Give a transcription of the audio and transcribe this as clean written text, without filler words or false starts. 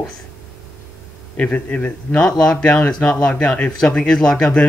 If it's not locked down, it's not locked down. If something is locked down, then